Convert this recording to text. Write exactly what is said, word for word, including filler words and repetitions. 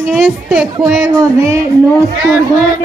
Este juego de los cordones.